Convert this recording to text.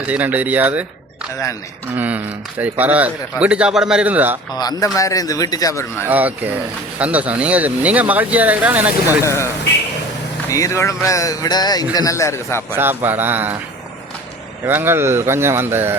செய்யணும் தெரியாது. அதானே. சரி, பரவாயில்ல. வீட்டு சாப்பாடு மாதிரி இருந்ததா? அந்த மாதிரி இந்த வீட்டு சாப்பாடு மாதிரி. ஓகே, சந்தோஷம். நீங்கள் மகிழ்ச்சியாக இருக்கிறான்னு எனக்கு மகிழ்ச்சி. நீர் குழம்பை விட இங்க நல்லா இருக்கு சாப்பாடு. சாப்பாடா? இவங்கள் கொஞ்சம் அந்த